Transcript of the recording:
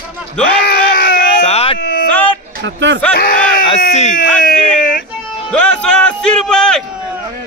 250. 60. 60, 70, 80. 80, 280 रुपये.